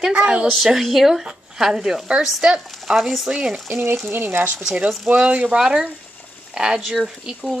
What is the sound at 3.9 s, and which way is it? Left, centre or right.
Speech, right.